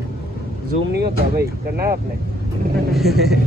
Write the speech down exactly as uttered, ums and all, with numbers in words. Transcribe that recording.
Zoom नहीं होता भाई, करना है आपने।